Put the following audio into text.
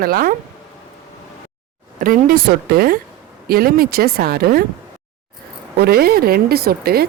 பண்ணலாம். 2 சொட்டு எலுமிச்சை சாறு, ஒரு 2 சொட்டு.